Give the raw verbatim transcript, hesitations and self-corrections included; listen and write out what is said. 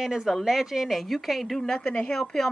Is a legend and you can't do nothing to help him.